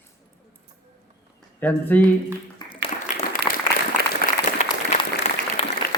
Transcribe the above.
त्यांची.